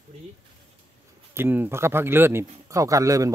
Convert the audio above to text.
พอดี กินผักกับผักอีเลิศนี่เข้ากันเลยแม่นบ่